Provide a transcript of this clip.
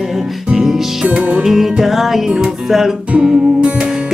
一緒にいたいのさ。